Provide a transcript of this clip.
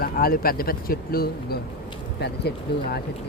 వాళ్ళు పెద్ద పెద్ద చెట్లు, ఇదిగో పెద్ద చెట్లు, ఆ చెట్లు.